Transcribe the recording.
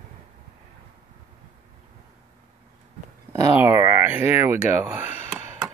Alright, here we go.